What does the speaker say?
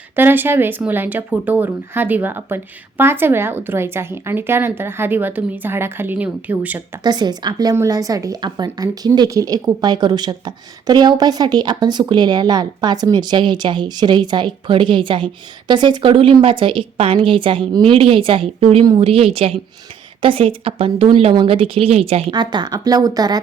तर अशा वेळेस मुलांच्या फोटोवरून हा दिवा आपण 5 वेळा उतरवायचा आहे आणि त्यानंतर हा दिवा तुम्ही झाडाखाली नेऊन ठेवू शकता. तसेच आपल्या मुलांसाठी आपण आणखीन देखील एक उपाय करू शकता. तर या उपायासाठी आपण सुकलेल्या लाल 5 मिरच्या घ्यायच्या आहे, शिरईचा एक फड घ्यायचा आहे, तसेच कडुलिंबाचं एक पान घ्यायचं आहे, मीठ घ्यायचं आहे, पिवळी मोहरी घ्यायची आहे, तसेच आपण 2 लवंग देखील घ्यायचे आहे. आता आपला उतारा.